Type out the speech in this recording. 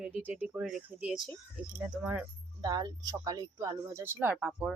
Ready teddy করে রেখে দিয়েছি। এখানে তোমার ডাল, সকালে একটু আলু ভাজা ছিল আর পাঁপড়।